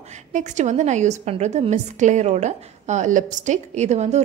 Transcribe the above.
Next வந்து நான் use பண்ணுறது மிஸ் கிளேரோட லிப்ஸ்டிக். இது வந்து.